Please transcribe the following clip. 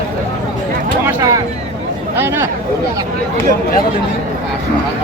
না।